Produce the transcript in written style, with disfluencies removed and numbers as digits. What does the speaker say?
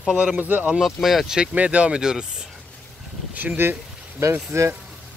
Safhalarımızı anlatmaya, çekmeye devam ediyoruz. Şimdi ben size